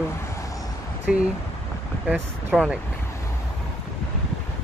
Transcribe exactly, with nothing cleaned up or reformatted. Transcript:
T S-Tronic.